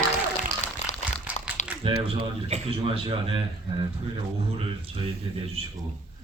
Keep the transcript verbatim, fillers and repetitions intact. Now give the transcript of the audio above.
네, 우선 이렇게 귀중한 시간에 에, 토요일의 오후를 저희에게 내주시고.